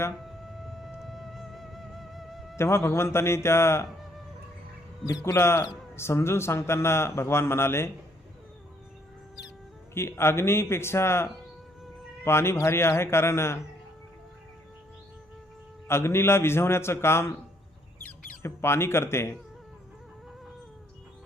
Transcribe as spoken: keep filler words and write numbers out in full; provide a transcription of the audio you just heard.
तेव्हा भगवंतांनी त्या भिक्खूला समजून सांगताना भगवान म्हणाले की अग्नीपेक्षा पाणी भारी आहे, कारण अग्नीला विझवण्याचं काम हे पाणी करते.